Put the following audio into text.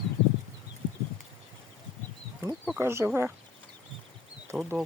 Ну, поки живе, то добре.